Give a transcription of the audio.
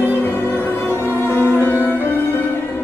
(no speech)